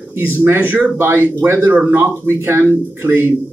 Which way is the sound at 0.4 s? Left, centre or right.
Right.